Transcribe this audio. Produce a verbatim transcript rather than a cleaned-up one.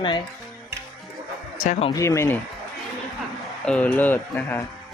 ไหม ใช่ของพี่ไหมนี่ เออ เลิศนะคะ